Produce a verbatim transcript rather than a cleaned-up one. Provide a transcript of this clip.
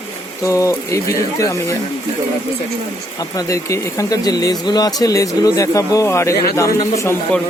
তো এই ভিডিওতে আমি আপনাদেরকে এখানকার যে লেসগুলো আছে, লেসগুলো দেখাবো আর এগুলোর দাম সম্পর্কে।